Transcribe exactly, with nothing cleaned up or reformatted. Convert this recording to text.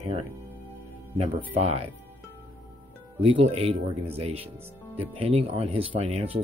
Parent. Number five, legal aid organizations. Depending on his financial